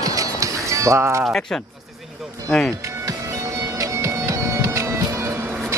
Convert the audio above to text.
Ba. Action.